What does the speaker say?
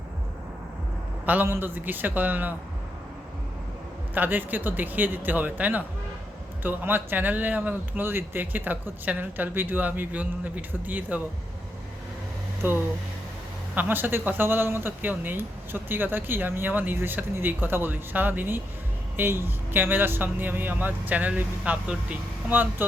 ভালো মন্দ জিজ্ঞাসা করে না, তাদেরকে তো দেখিয়ে দিতে হবে, তাই না? তো আমার চ্যানেলে তোমরা যদি দেখে থাকো চ্যানেলটার ভিডিও, আমি বিভিন্ন ভিডিও দিয়ে দেবো। তো আমার সাথে কথা বলার মতো কেউ নেই। সত্যি কথা কি, আমি আমার নিজের সাথে নিজেই কথা বলি সারাদিনই। এই ক্যামেরার সামনে আমি আমার চ্যানেলে আপলোড দিই। আমার।